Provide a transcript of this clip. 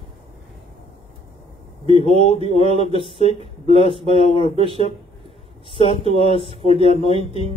Behold the oil of the sick, blessed by our bishop, sent to us for the anointing.